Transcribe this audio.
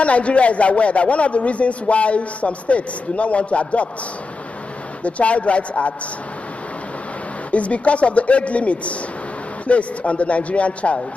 Nigeria is aware that one of the reasons why some states do not want to adopt the Child Rights Act is because of the age limit placed on the Nigerian child.